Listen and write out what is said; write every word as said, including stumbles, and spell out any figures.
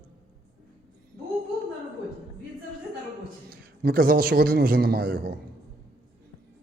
Був, був на роботі. Він завжди на роботі. Ну, казали, що годину вже немає його.